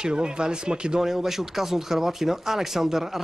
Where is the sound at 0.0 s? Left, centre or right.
Centre.